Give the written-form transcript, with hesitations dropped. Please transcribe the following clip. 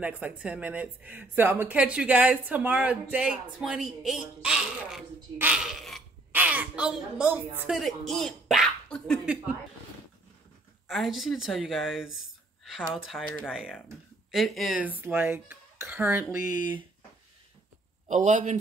Next like 10 minutes. So I'm gonna catch you guys tomorrow, day 28. Almost to the end. Bow. I just need to tell you guys how tired I am. It is like currently 11.